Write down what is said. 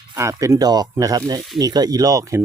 เป็นดอกนะครับเนี่ยนี่ก็อีลอกเห็น